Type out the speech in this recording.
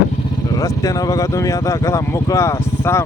रस्त्यानं बघा तुम्ही आता कसा मोकळा साफ.